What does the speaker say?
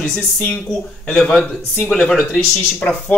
Esse 5 elevado a 3x para fora.